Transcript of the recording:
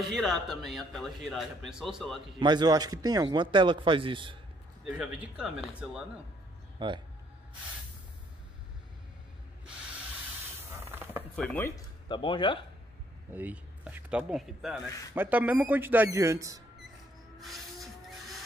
Girar também, a tela girar. Já pensou o celular que gira? Mas eu acho que tem alguma tela que faz isso. Eu já vi de câmera, de celular não. É. Não foi muito? Tá bom já? Aí, acho que tá bom. Acho que tá, né? Mas tá a mesma quantidade de antes.